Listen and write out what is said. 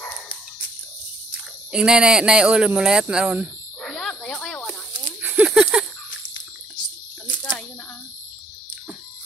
Ingnay nay nay ulo mulayat na ron. Ayaw, ayaw, ayaw, ana eh. Kami ka, yun na ah.